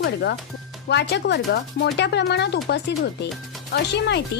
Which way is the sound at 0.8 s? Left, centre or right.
Left.